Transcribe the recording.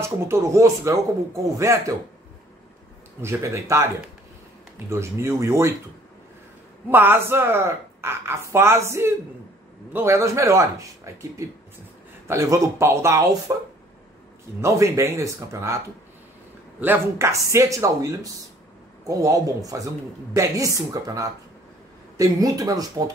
Como o Toro Rosso, ganhou com o Vettel no GP da Itália em 2008. Mas a fase não é das melhores. A equipe está levando o pau da Alfa, que não vem bem nesse campeonato. Leva um cacete da Williams, com o Albon fazendo um belíssimo campeonato. Tem muito menos ponto.